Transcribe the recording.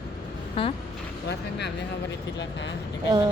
ຮະ? ວ່າຖັງນ້ຳນີ້ເຮົາບໍ່ໄດ້ຄິດລາຄາ.